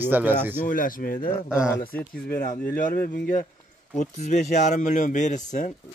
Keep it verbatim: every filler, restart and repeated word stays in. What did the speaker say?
Istalmasangiz. O'ylashmaydi. Xudo xohlasa yetkazib beramiz. Elyorbek, bunga o'ttiz besh yarim million berishsin.